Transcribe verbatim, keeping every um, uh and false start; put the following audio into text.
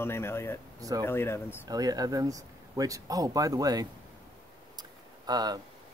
Name Elliot. So Elliot Evans. Elliot Evans, which, oh, by the way, uh,